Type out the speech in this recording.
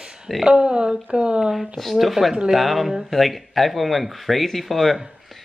Oh God. Stuff went down. Like everyone went crazy for it.